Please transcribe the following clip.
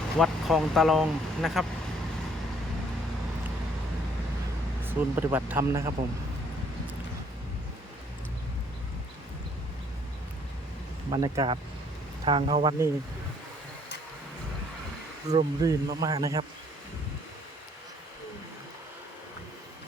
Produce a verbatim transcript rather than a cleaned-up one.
วัดคลองตะลองนะครับ ศูนย์ปฏิบัติธรรมนะครับผม บรรยากาศ ทางเข้าวัดนี่ ร่มรื่นมากๆนะครับ